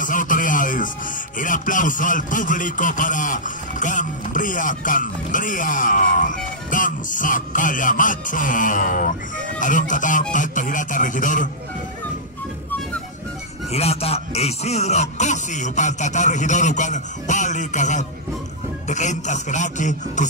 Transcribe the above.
Autoridades. El aplauso al público para Cambria, Cambria, Danza Callamacho. Aruntata, pachpa jilata regidor. Jilata Isidro Cosi, jupa tata regidor ukan wali kaxa tiqint'askaraki.